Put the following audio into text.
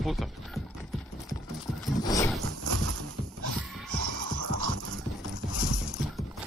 Puta.